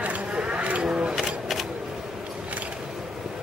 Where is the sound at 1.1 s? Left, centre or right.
Centre.